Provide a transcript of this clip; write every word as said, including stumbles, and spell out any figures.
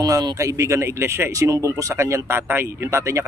Ang kaibigan na iglesia, isinumbong ko sa kanyang tatay. Yung tatay niya.